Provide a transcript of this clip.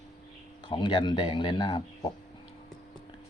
ของยันแดงและหน้าปก